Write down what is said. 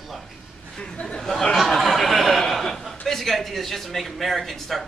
Luck. Basic idea is just to make Americans start